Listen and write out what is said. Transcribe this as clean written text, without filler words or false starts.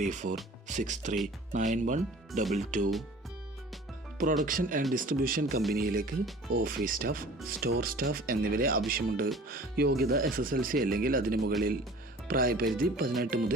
34639122. Production and distribution കമ്പനിയിലേക്ക് office staff, store staff എന്നിവരെ ആവശ്യമുണ്ട്. യോഗ്യത SSLC അല്ലെങ്കിൽ അതിനു മുകളിൽ. പ്രായപരിധി 18 മുതൽ.